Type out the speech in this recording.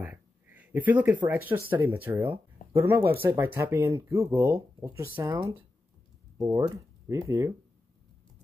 If you're looking for extra study material, go to my website by typing in Google Ultrasound Board Review.